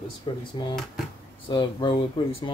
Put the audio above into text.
It's pretty small. So roll it pretty small.